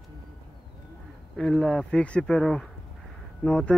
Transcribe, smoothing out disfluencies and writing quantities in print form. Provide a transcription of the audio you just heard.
En la Fixie, pero no tengo.